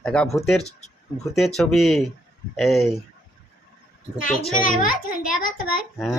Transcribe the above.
এগা ভূতের ভূতের ছবি, এই ভূতের ছবি। হ্যাঁ।